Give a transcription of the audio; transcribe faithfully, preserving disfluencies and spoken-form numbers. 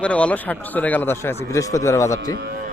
অলস হাট চলে গেল দর্শক আজকে বৃহস্পতিবার বাজারটি।